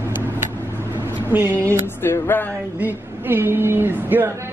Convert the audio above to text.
Mr. Riley is gone.